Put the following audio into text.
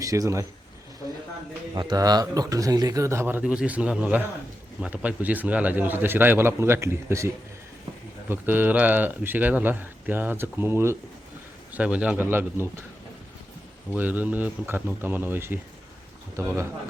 विषयच नाही. आता डॉक्टरने सांगितले की 10-12 दिवस येसन घालू नका. मग आता पाईपाची येसन घालायची, म्हणजे जशी रायबाला आपण गाठली तशी. फक्त विषय काय झाला, त्या जखमेमुळं साहेबांच्या अंगाला लागत नव्हतं, वैरण पण खात नव्हता म्हणावायशी. आता बघा.